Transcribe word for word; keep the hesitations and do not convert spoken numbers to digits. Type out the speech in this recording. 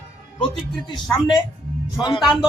প্রতিকৃতির সামনে সন্তান।